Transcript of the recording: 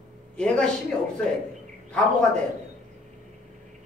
얘가 힘이 없어야 돼요. 바보가 돼야 돼요.